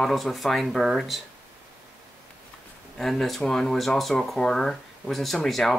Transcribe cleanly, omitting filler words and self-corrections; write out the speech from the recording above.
Models with fine birds. And this one was also a quarter. It was in somebody's album.